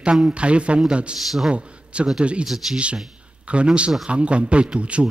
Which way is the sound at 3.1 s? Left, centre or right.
Right.